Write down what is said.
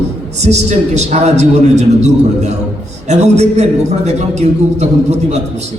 সিস্টেমকে সারা জীবনের জন্য দূর করে দেওয়া হোক। এবং দেখবেন ওখানে দেখলাম কেউ কেউ তখন প্রতিবাদ করছে।